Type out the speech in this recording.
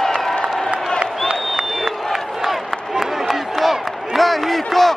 Mexico! Mexico!